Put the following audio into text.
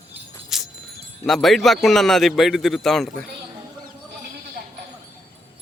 నా బయట పక్కన అన్న, అది బయట తిరుగుతూ ఉంటుంది.